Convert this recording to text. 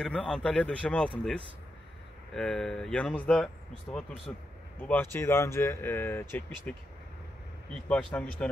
Antalya Döşemealtı'ndayız. Yanımızda Mustafa Tursun. Bu bahçeyi daha önce çekmiştik. İlk başlangıç dönemi.